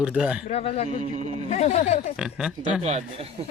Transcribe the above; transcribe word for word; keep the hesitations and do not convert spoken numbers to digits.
Kurde. Brawa dla godzików. Dokładnie.